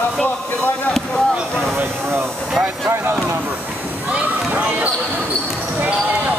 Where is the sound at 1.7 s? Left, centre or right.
Right.